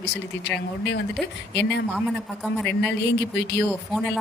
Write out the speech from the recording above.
சொல்லி திட்டுறாங்க. உடனே வந்துட்டு என்ன மாமனை பார்க்காம 2 நாள் ஏங்கி போயிட்டியோ, ஃபோனெல்லாம்.